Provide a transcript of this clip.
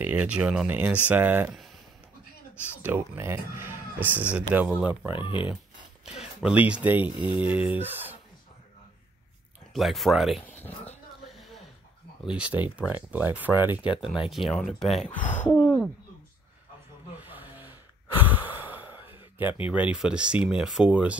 The Air Jordan on the inside. It's dope, man. This is a double up right here. Release date is Black Friday. Release date Black Friday. Got the Nike on the back. Whew. Got me ready for the cement fours.